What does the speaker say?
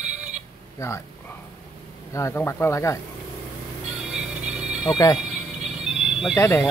Rồi. Rồi con bật nó lại coi. Ok. Nó cháy đèn.